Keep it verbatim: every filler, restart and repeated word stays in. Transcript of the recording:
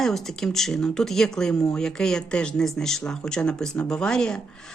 Ось таким чином. Тут є клеймо, яке я теж не знайшла, хоча написано "Баварія".